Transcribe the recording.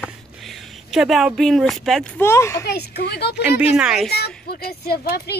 It's about being respectful. Okay, can we go put and be nice. Porque se va a.